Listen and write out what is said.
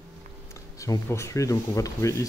Si on poursuit, donc on va trouver